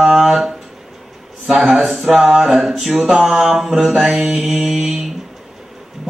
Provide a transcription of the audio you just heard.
Sahasrarachyutamritaihi.